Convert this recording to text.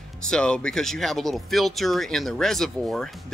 So because you have a little filter in the reservoir.